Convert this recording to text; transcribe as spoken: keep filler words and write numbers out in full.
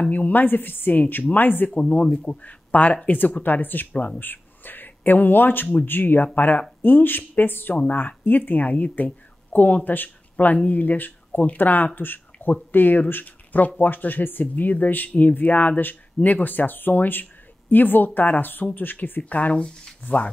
Caminho mais eficiente, mais econômico para executar esses planos. É um ótimo dia para inspecionar item a item contas, planilhas, contratos, roteiros, propostas recebidas e enviadas, negociações e voltar a assuntos que ficaram vagos.